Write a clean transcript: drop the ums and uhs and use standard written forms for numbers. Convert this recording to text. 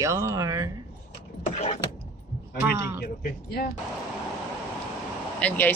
Are. I'm waiting here, okay? Yeah. And guys,